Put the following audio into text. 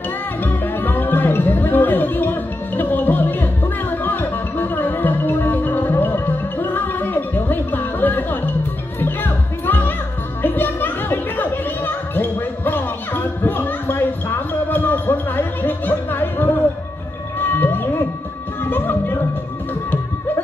แต่น้องไม่เห็นด้วย นี่วะจะขอโทษไหมเนี่ย กูไม่ขอโทษมึงหน่อยนะกูนี่ มึงเข้ามาดิ เดี๋ยวให้สั่งเลยเดี๋ยวก่อน สิงแก้ว สิงแก้ว ไอ้แก้วไอ้แก้ว ผู้เป็นพ่อมาถึงไม่ถามเลยว่าลูกคนไหนผิดคนไหนถูก